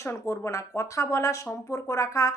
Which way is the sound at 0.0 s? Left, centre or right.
Left.